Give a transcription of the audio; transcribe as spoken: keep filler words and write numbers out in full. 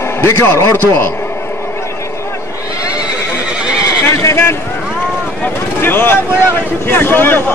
Bekor, ortib ol.